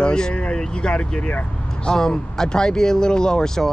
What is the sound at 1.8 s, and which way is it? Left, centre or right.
Speech, centre.